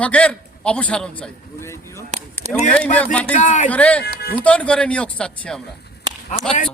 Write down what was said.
শিক্ষকের অপসারণ চাই এবং এই নিয়োগ বাতিল করে নূতন করে নিয়োগ চাচ্ছি আমরা।